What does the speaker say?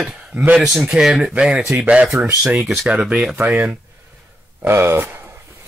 Medicine cabinet, vanity, bathroom sink. It's got a vent fan.